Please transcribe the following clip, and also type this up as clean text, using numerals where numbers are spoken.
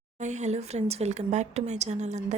Hi hello friends, welcome back to my channel. అందరికీ.